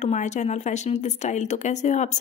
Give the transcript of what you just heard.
To my channel fashion with style. तो कैसे हो आप?